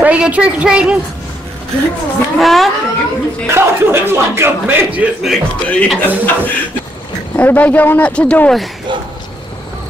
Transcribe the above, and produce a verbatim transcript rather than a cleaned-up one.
Ready to go trick-or-treating? Huh? I look like a midget next to you. Everybody going up to the door.